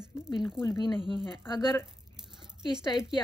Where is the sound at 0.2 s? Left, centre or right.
Centre.